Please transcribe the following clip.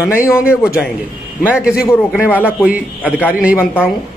नहीं होंगे वो जाएंगे। मैं किसी को रोकने वाला कोई अधिकारी नहीं बनता हूं।